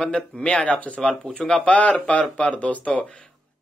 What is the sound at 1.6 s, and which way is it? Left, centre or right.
A man's voice, left.